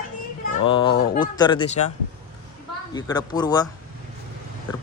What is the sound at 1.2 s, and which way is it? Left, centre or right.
Speech, centre.